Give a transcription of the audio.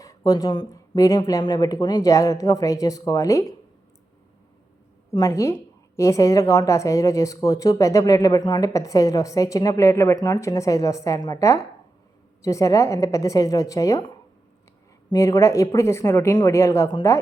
కొంచెం మీడియం ఫ్లేమ్లో పెట్టుకుని జాగ్రత్తగా ఫ్రై చేసుకోవాలి. మనకి ఏ సైజులో కావాలంటే ఆ సైజులో చేసుకోవచ్చు. పెద్ద ప్లేట్లో పెట్టుకున్నామంటే పెద్ద సైజులో వస్తాయి, చిన్న ప్లేట్లో పెట్టుకున్నామంటే చిన్న సైజులో వస్తాయి అన్నమాట. చూసారా ఎంత పెద్ద సైజులో వచ్చాయో. మీరు కూడా ఎప్పుడు చేసుకునే రొటీన్ వడియాలు కాకుండా.